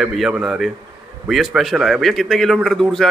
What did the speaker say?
भैया बना रहे हैं, भैया स्पेशल आया। भैया कितने किलोमीटर दूर से आए?